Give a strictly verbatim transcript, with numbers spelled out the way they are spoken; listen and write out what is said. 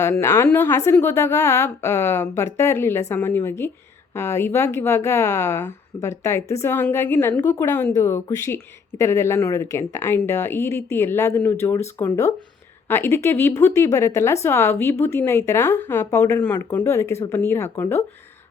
ನಾನು ಹಾಸನ್ಗೆ ಹೋದಾಗ ಬರ್ತಾ ಇರಲಿಲ್ಲ ಸಾಮಾನ್ಯವಾಗಿ, ಇವಾಗಿವಾಗ ಬರ್ತಾಯಿತ್ತು. ಸೊ ಹಾಗಾಗಿ ನನಗೂ ಕೂಡ ಒಂದು ಖುಷಿ ಈ ಥರದ್ದೆಲ್ಲ ನೋಡೋದಕ್ಕೆ ಅಂತ. ಆ್ಯಂಡ್ ಈ ರೀತಿ ಎಲ್ಲದನ್ನು ಜೋಡಿಸ್ಕೊಂಡು, ಇದಕ್ಕೆ ವಿಭೂತಿ ಬರುತ್ತಲ್ಲ, ಸೊ ಆ ವಿಭೂತಿನ ಈ ಥರ ಪೌಡರ್ ಮಾಡಿಕೊಂಡು ಅದಕ್ಕೆ ಸ್ವಲ್ಪ ನೀರು ಹಾಕ್ಕೊಂಡು.